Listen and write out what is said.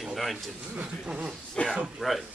19. Yeah, right.